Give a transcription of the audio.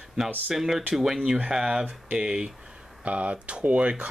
Now, similar to when you have a toy